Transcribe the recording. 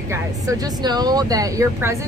You guys. So just know that your presence